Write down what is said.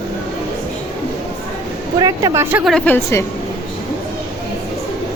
পুরো একটা বাসা করে ফেলছে।